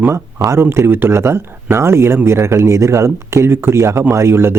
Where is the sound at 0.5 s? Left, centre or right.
Right.